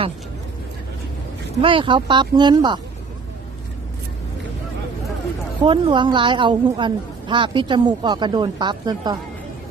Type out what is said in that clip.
ไว้เขาปรับเงินบ่ คนหลวงหลายเอาหูอันผ้าปิดจมูกออกกระโดนปรับจนต่อ